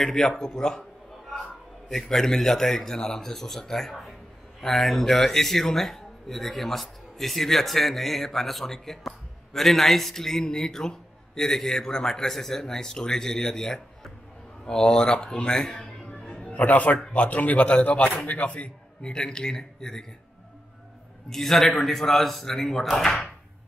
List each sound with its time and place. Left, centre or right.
0.0 s speech: centre
1.9 s speech: centre
16.2 s music: centre
16.5 s a man's voice: left; by 20.1 s centre
21.3 s speech: centre